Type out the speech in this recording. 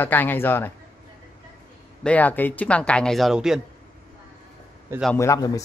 Cài ngày giờ này. Đây là cái chức năng cài ngày giờ đầu tiên. Bây giờ 15 giờ 16.